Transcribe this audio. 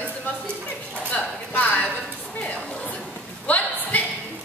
Is the most effectual bug in my book of spells. Once bitten,